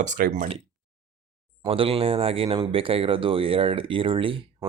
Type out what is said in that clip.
Subscribe ಮಾಡಿ. ಮೊದಲನೇದಾಗಿ ನಮಗೆ ಬೇಕಾಗಿರೋದು 2 ಈರುಳ್ಳಿ.